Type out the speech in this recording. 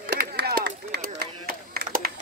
Good job.